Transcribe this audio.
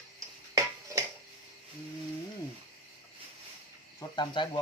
สดตำสายบัว